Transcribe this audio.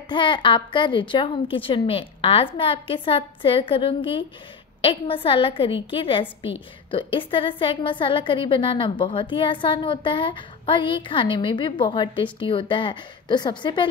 है आपका Richa home kitchen में। आज मैं आपके साथ शेयर करूंगी एग मसाला करी की रेसिपी। तो इस तरह से एग मसाला करी बनाना बहुत ही आसान होता है और ये खाने में भी बहुत टेस्टी होता है। तो सबसे पहले